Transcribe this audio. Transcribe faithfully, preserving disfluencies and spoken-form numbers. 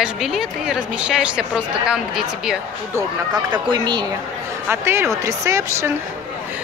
Билет и размещаешься просто там, где тебе удобно. Как такой мини-отель, вот ресепшн.